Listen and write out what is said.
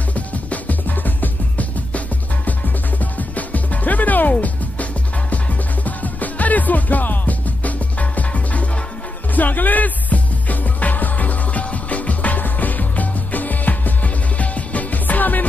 Here we go. And this one called Jungle is Slamming.